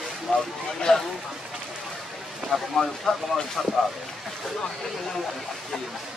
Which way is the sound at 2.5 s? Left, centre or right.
Centre.